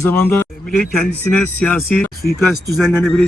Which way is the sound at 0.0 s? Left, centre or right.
Centre.